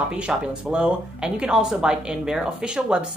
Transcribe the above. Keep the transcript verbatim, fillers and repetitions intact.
Shopee, Shopee links below, and you can also buy it in their official website.